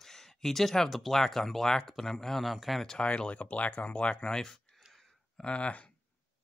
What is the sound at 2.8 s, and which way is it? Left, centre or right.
Speech, centre.